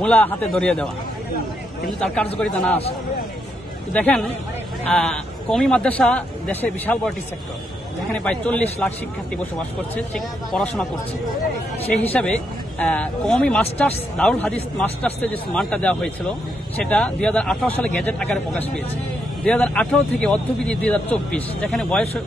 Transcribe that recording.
মূলা হাতে ধরিয়ে দেওয়া, কিন্তু তার কার্যকারিতা না আসা। তো দেখেন, কওমি মাদ্রাসা দেশের বিশাল বড় একটি সেক্টর, যেখানে প্রায় 40 লাখ শিক্ষার্থী বসবাস করছে, পড়াশোনা করছে। সেই হিসাবে কওমি মাস্টার্স, দারুল হাদিস মাস্টার্সের যে মানটা দেওয়া হয়েছিল সেটা 2018 সালে গেজেট আকারে প্রকাশ পেয়েছে। 2018 থেকে অর্থবিধি 2024, যেখানে বয়স